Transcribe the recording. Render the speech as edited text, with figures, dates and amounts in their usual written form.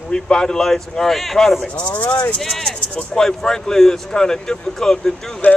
Revitalizing our economy. All right. But quite frankly, it's kind of difficult to do that.